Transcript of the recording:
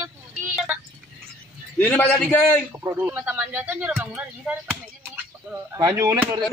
Ini Mas Adi, geng. Keprok dulu. Mata manda tuh nyuruh bangunan ini dari Pak Mek ini. Banyune lho.